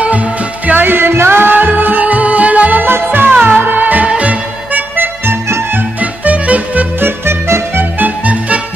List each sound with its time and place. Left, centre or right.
0.7 s music: right
2.9 s music: right
5.9 s music: right
7.0 s music: right
8.0 s music: right